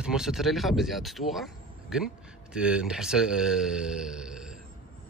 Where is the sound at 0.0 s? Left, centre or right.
Centre.